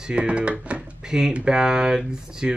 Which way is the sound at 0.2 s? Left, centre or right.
Right.